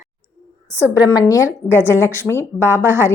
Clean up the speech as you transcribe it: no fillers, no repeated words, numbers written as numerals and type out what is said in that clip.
Subramaniyar, Gajalakshmi, Baba Hari.